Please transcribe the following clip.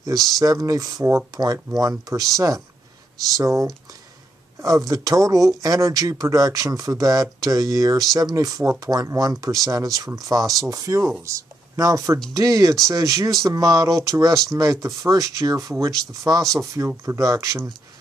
is 74.1%. So of the total energy production for that year, 74.1% is from fossil fuels. Now for D, it says use the model to estimate the first year for which the fossil fuel production